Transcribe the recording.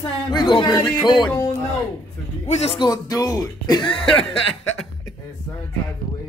We gonna be recording. We just gonna do it. In certain types of ways.